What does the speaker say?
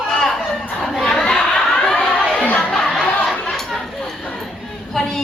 ค่ะ พอดี